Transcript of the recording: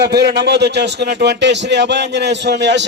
పేరు నమోదు చేసుకున్నటువంటి శ్రీ అభయాంజనేయ స్వామి.